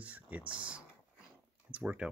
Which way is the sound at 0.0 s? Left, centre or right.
Centre.